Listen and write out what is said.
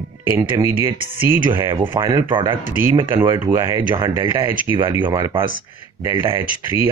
Intermediate सी जो है वो final product D में कन्वर्ट हुआ है, जहां डेल्टा एच की वैल्यू हमारे पास डेल्टा H3।